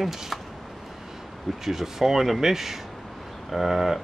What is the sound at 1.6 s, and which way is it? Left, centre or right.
Speech, centre.